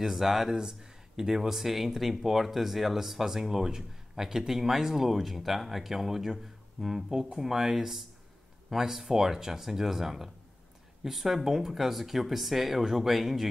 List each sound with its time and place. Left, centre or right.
0.0 s speech: centre